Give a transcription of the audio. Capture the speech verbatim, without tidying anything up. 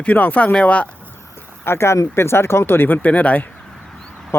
พี่น้องฟังแน่ว่า อาการเป็นสัตว์ของตัวนี้เพิ่นเป็นจังได